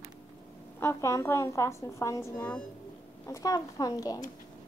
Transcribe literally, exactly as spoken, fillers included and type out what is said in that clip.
Okay, I'm playing Fast and Friends now. It's kind of a fun game.